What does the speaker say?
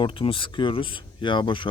Hortumu sıkıyoruz. Yağ boşalıyor.